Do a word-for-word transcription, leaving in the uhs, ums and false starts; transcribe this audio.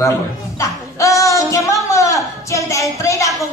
Da. Uh, chemăm uh, cel de-al treilea.